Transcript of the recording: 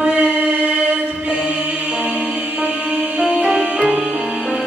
With me.